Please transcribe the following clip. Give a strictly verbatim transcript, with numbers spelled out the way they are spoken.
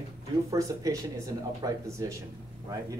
Do first the patient is in an upright position, right? You